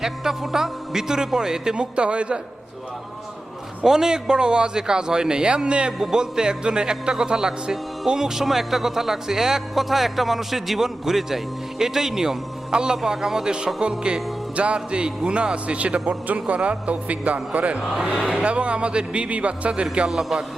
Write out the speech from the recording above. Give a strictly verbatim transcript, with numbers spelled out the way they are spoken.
একটা ফোঁটা ভিতরে পড়ে, এতে মুক্তা হয়ে যায়। অনেক বড় ওয়াজে কাজ হয় নাই, এমনি বলতে একজনের একটা কথা লাগছে, অমুক সময় একটা কথা লাগছে, এক কথা একটা মানুষের জীবন ঘুরে যায়। এটাই নিয়ম। আল্লাহ পাক আমাদের সকলকে যার যেই গুনাহ আছে সেটা বর্জন করার তৌফিক দান করেন এবং আমাদের বিবি বাচ্চাদেরকে আল্লাহ পাক।